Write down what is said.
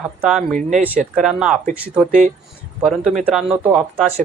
हप्ता मिळणे शेतकऱ्यांना अपेक्षित होते, परंतु मित्रांनो, तो हप्ता.